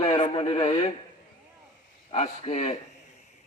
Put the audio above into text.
রহমানির রহিম। আজকে।